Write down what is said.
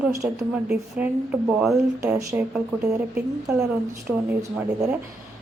ಅಷ್ಟೇ, ತುಂಬ different ball ಶೇಪಲ್ಲಿ ಕೊಟ್ಟಿದ್ದಾರೆ. ಪಿಂಕ್ ಕಲರ್ ಒಂದು ಸ್ಟೋನ್ ಯೂಸ್ ಮಾಡಿದ್ದಾರೆ.